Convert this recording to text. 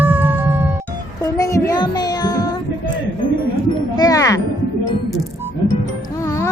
돌멩이 위험해요. 태야.